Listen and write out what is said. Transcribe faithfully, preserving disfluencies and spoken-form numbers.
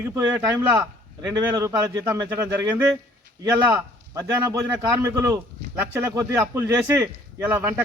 దిగిపోయే టైంలో రెండు వేల రూపాయల జీతం పెంచడం జరిగింది. ఇలా మధ్యాహ్న భోజన కార్మికులు లక్షల కొద్దీ అప్పులు చేసి ఇలా వంట.